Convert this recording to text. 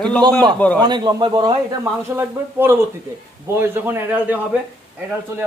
লম্বা, অনেক লম্বায় বড় হয়। এটা মাংস লাগবে পরবর্তীতে, বয়স যখন অ্যাডাল্টে হবে, অ্যাডাল্ট চলে।